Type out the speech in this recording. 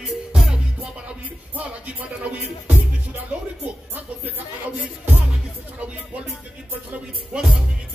Bad weed to a bad weed, all I give my than a weed. They should have load the cook and come take a weed. All I give such a weed, police get impression of weed. One.